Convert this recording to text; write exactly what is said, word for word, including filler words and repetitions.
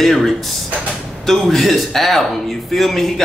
Lyrics through this album, you feel me? He got